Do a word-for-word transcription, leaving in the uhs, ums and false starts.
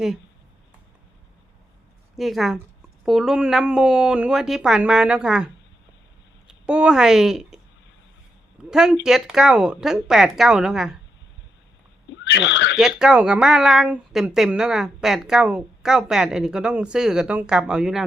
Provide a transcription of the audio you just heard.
นี่ นี่ค่ะ ปูลุ่มน้ำมูลงวดที่ผ่านมาเนาะค่ะ ปูให้ ทั้งเจ็ดเก้าทั้งแปดเก้าเนาะค่ะ เจ็ดเก้ากับมาล่างเต็มเต็มๆเนาะค่ะแปดเก้าเก้าแปดอันนี้ก็ต้องซื้อก็ต้องกลับเอาอยู่แล้ว